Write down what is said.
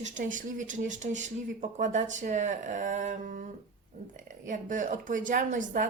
Szczęśliwi czy nieszczęśliwi, pokładacie jakby odpowiedzialność za